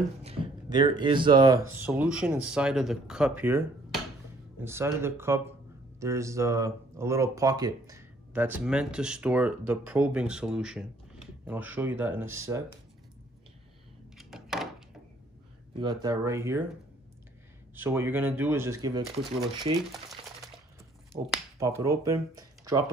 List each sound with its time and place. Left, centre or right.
0.2 s speech: centre
14.1 s a sound: centre
15.8 s speech: centre
17.7 s speech: centre
21.3 s speech: centre